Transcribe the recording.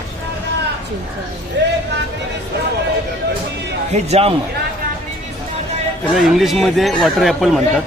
चिंच आहे. हे जाम, त्याला इंग्लिशमध्ये वॉटर ॲपल म्हणतात.